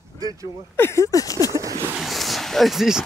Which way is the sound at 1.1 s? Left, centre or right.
Left.